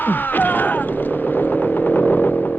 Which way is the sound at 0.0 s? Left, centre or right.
Left.